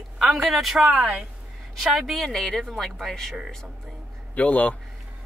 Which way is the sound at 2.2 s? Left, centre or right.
Centre.